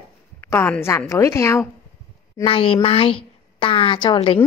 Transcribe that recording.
Còn dặn với theo: Nay mai ta cho lính.